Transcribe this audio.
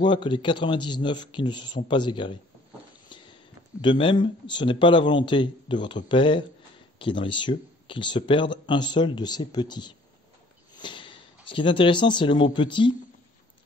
Que les 99 qui ne se sont pas égarés. De même, ce n'est pas la volonté de votre Père, qui est dans les cieux, qu'il se perde un seul de ses petits. Ce qui est intéressant, c'est le mot petit.